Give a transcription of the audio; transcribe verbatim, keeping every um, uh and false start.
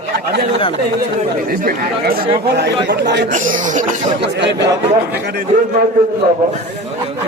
ఏం బాధ్యత బాబా?